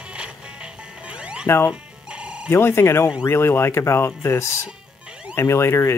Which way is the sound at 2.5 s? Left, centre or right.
Left.